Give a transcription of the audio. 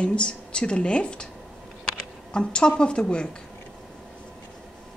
To the left on top of the work.